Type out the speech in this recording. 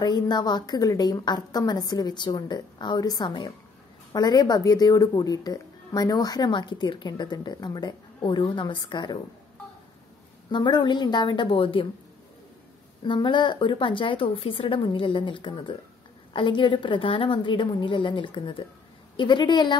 പറയുന്ന വാക്കുകളുടെയും അർത്ഥം മനസ്സിൽ വെച്ചുകൊണ്ട് ആ ഒരു സമയം വളരെ ഭവ്യതയോട് കൂടിയിട്ട് മനോഹരമാക്കി തീർക്കേണ്ടതുണ്ട് നമ്മുടെ ഓരോ നമസ്കാരവും. നമ്മുടെ ഉള്ളിൽ ഉണ്ടാവേണ്ട ബോധ്യം, നമ്മൾ ഒരു പഞ്ചായത്ത് ഓഫീസറുടെ മുന്നിലല്ല നിൽക്കുന്നത്, അല്ലെങ്കിൽ ഒരു പ്രധാനമന്ത്രിയുടെ മുന്നിലല്ല നിൽക്കുന്നത്. ഇവരുടെയെല്ലാം